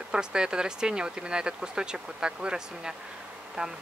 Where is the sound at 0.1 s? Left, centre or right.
Centre.